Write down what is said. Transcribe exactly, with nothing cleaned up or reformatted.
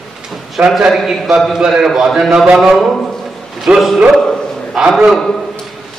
संसारिक गीत कपी गरेर भजन नबनाउनु। दोस्रो, हाम्रो।